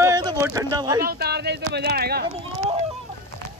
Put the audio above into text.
ये तो बहुत ठंडा भाई। उतार दे तो मजा आएगा।